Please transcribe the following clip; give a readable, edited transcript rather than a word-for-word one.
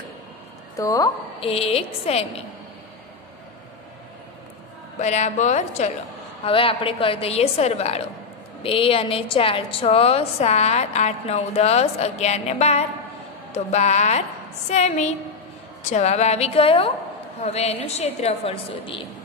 તો 1 સેમી બરાબર. ચલો, હવે આપણે કરી દઈએ સરવાળો. 2 અને 4 6, 7, 8, 9, 10, 11 ને 12, તો 12 સેમી. જવાબ આવી ગયો. હવે એનું ક્ષેત્રફળ શોધીએ.